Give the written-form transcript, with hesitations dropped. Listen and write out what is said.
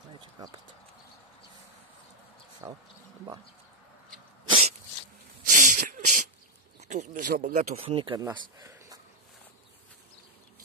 Aici capăt. Sau? Ba. Tot mi s-a băgat o furnică în nas.